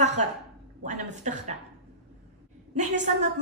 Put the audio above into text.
فخر وأنا مفتخرة. نحن صرنا.